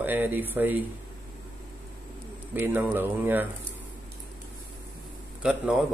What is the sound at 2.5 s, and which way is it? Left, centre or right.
Speech, centre.